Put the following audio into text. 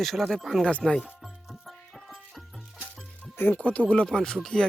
শোলাতে পান গাছ নাই। দেখেন কতগুলো পান শুকিয়ে।